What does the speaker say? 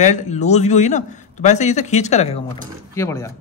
Belt loose भी हुई ना तो वैसे इसे खींच कर रखेगा मोटर, ये बढ़िया।